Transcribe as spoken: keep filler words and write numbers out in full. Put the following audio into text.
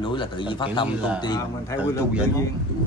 Núi là tự nhiên phát tâm Kiểu như là tu tiên. À, mình theo quy luật tự nhiên.